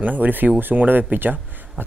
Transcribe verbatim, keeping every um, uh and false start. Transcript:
ഒരു ഫ്യൂസും കൂടെ വെപ്പിച്ചാൽ.